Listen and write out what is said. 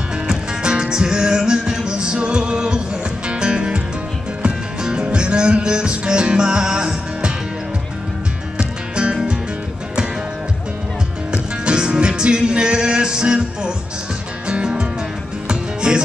I could tell that it was over when her lips met mine. There's an emptiness in her voice.